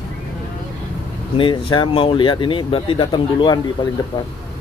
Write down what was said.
Ini saya mau lihat, ini berarti datang duluan di paling depan.